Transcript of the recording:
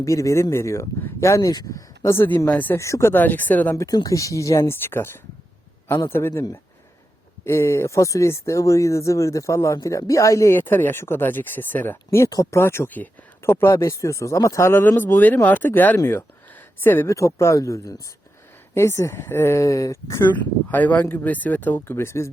Bir verim veriyor. Yani nasıl diyeyim ben size, şu kadarcık seradan bütün kış yiyeceğiniz çıkar. Anlatabildim mi? Fasulyesi de ıvırıydı zıvırdı falan filan. Bir aileye yeter ya şu kadarcık sera. Niye? Toprağı çok iyi. Toprağı besliyorsunuz. Ama tarlalarımız bu verimi artık vermiyor. Sebebi toprağı öldürdünüz. Neyse, kül, hayvan gübresi ve tavuk gübresi. Biz